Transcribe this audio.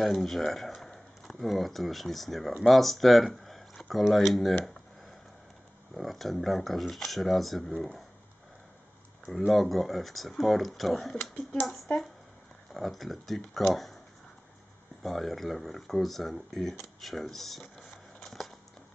Ranger. O, tu już nic nie ma. Master. Kolejny. No, ten bramkarz już trzy razy był. Logo FC Porto. 15. Atletico, Bayer Leverkusen i Chelsea.